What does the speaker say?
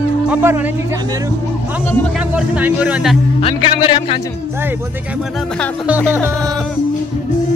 अब्बर भने ठिक छ, हामीहरू अङ्कलकोमा काम गर्छौँ, हामीहरूभन्दा हामी काम गरेर पनि खान्छौँ। दाइ बोल्दै काम गर्न।